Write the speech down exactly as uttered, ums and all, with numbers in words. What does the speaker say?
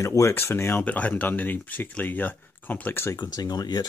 It works for now, but I haven't done any particularly uh, complex sequencing on it yet.